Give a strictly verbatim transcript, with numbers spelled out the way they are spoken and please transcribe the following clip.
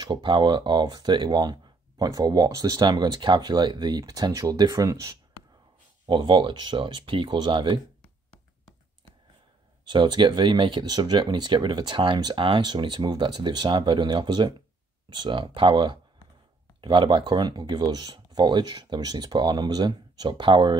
Power of thirty-one point four watts. This time we're going to calculate the potential difference or the voltage. So it's P equals I V. So to get V, make it the subject, we need to get rid of a times I, so we need to move that to the other side by doing the opposite. So power divided by current will give us voltage. Then we just need to put our numbers in. So power